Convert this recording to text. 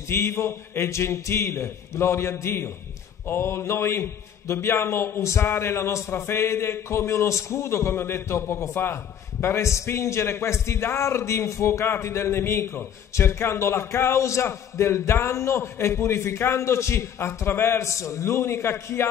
E gentile, gloria a Dio. Oh, noi dobbiamo usare la nostra fede come uno scudo, come ho detto poco fa, per respingere questi dardi infuocati del nemico, cercando la causa del danno e purificandoci attraverso l'unica chiave.